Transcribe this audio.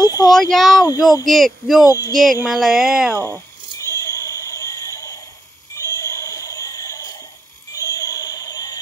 คอยาวโยกเยกโยกเยกมาแล้ว